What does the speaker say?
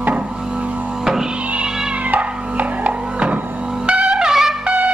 (no speech)